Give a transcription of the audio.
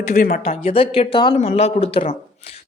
மறுக்கவே மாட்டான். எதை கேட்டாலும் அல்லாஹ் கொடுத்துட்றான்.